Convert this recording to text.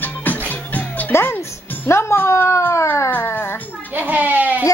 Dance! No more! Yeah!